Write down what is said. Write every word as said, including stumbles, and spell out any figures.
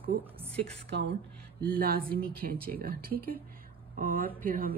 को six count लाजमी खींचेगा, ठीक है। और फिर हम।